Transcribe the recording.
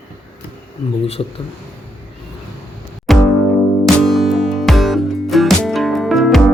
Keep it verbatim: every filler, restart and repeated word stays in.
बघू शकता.